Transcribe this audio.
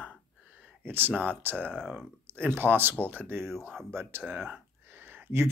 It's not impossible to do, but you